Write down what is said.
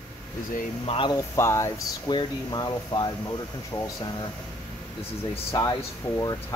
Is a Model 5, Square D Model 5 motor control center. This is a size 4.